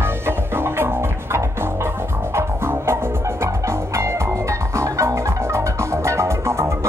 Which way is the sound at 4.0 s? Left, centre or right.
Right.